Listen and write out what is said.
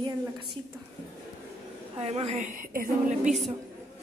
Bien la casita. Además es doble piso.